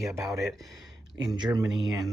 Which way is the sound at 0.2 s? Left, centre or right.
Centre.